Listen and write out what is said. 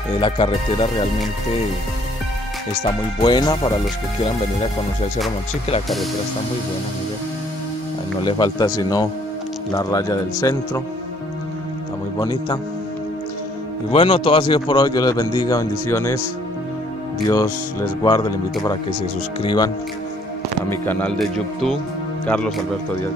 La carretera realmente está muy buena para los que quieran venir a conocer el Cerro Monchique. La carretera está muy buena, miren. No le falta sino la raya del centro. Está muy bonita. Y bueno, todo ha sido por hoy. Dios les bendiga, bendiciones. Dios les guarde. Les invito para que se suscriban a mi canal de YouTube, Carlos Alberto Díaz.